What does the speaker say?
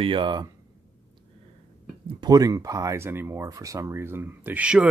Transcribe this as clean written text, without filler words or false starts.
The pudding pies anymore for some reason. They should.